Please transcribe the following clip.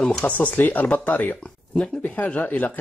المخصص للبطارية. نحن بحاجة إلى.